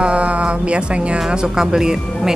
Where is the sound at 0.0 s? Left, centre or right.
Right.